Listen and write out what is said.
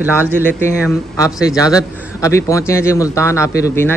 फिलहाल जी लेते हैं हम आपसे इजाज़त। अभी पहुँचे हैं जी मुल्तान आपी रुबीना।